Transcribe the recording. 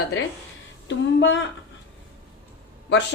ಆದರೆ ತುಂಬ ವರ್ಷ.